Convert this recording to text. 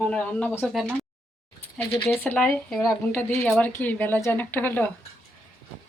রান্না বসাতে এলাম। এই যে দেশলাই, এবার আগুনটা দিই। আবার কি বেলা যে অনেকটা হলো।